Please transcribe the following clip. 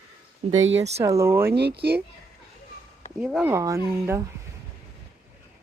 Де є салоніки і лаванда.